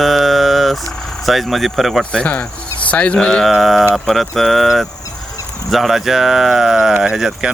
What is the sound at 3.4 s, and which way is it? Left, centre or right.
Speech, centre.